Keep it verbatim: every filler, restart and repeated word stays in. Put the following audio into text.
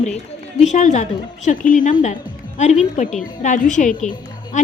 Vishal Jadhav, Shakeel Inamdar, Arvind Patel, Raju Shelke.